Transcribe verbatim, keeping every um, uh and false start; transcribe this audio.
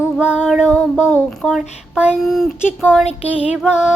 વાળો બહુકોણ પંચકોણ કહેવાય.